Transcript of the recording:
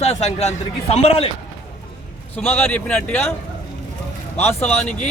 సంక్రాంతికి సంబరాలే. సుమగారు చెప్పినట్టుగా వాస్తవానికి.